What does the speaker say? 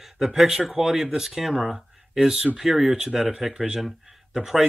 The picture quality of this camera is superior to that of Hikvision. The price